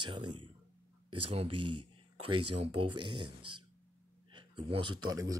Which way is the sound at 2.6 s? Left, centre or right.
Right.